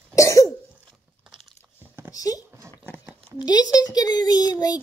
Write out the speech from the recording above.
See? This is gonna be like.